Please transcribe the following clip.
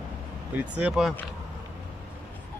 Прицепа.